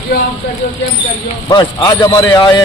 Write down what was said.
બસ આજ અમારે આ.